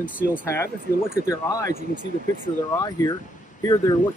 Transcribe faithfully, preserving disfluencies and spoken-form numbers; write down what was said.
Seals have. If you look at their eyes, you can see the picture of their eye here. Here they're looking.